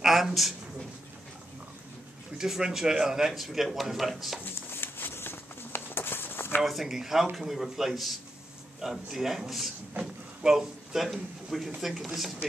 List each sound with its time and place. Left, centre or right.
0.0 s a woman's voice: centre
2.3 s speech: centre
4.6 s a sound: left
6.6 s speech: centre
10.4 s speech: centre